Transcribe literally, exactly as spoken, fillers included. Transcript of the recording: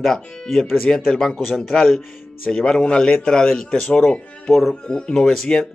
Y el presidente del Banco Central se llevaron una letra del Tesoro por novecientos.